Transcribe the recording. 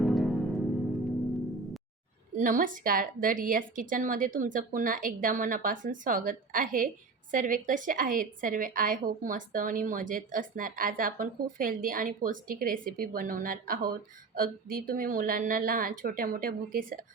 नमस्कार, द रियाज किचनमध्ये तुमचं पुन्हा एकदा मनापासून स्वागत आहे. सर्वे कसे आहेत? सर्वे I hope मस्त आणि मजेत असणार. आज आपण खूप हेल्दी आणि पौष्टिक रेसिपी बनवणार आहोत. अगदी तुम्ही मुलांना लहान छोट्या मोठ्या भुके.